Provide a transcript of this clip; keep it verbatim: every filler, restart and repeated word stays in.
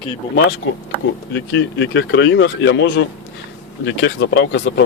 Бумажку таку, в які, в яких країнах я можу, в яких заправках заправляти.